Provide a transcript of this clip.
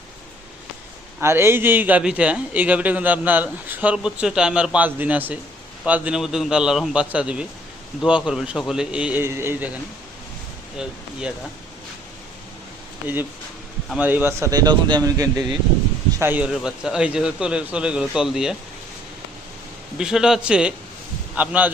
আর এই যে এই গাভীটা কিন্তু আপনার সর্বোচ্চ টাইম আর 5 দিন আছে। 5 দিনের মধ্যে কিন্তু আল্লাহ রহম বাচ্চা দেবে। দোয়া করবেন সকলে। এই এই এই দেখেন ইয়েটা, এই যে আমার এই বাচ্চাটা, এটাও কিন্তু আমেরিকান ডেরির শাহিওয়ালের বাচ্চা। এই যে তলে চলে গেলো তল দিয়ে। বিষয়টা হচ্ছে আপনার।